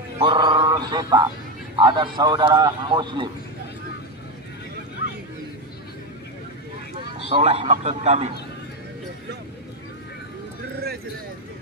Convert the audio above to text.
Persita ada saudara Muslim Soleh maksud kami.